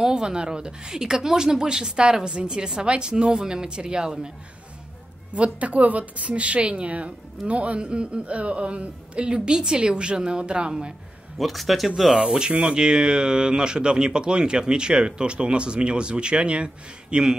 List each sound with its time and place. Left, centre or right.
0.0 s speech: centre
5.3 s speech: right
11.3 s a man's voice: centre
12.3 s speech: right